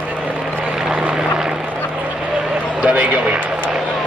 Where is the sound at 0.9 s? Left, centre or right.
Centre.